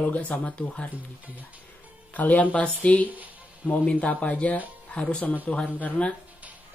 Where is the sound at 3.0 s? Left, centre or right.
Right.